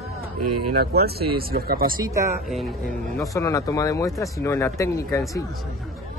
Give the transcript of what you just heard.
En la cual se los capacita no solo en la toma de muestras, sino en la técnica en sí.